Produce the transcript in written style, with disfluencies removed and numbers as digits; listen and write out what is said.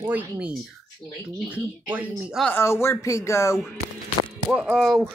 Bite me. Don't you bite me. Uh-oh, where'd Pig go? Uh-oh.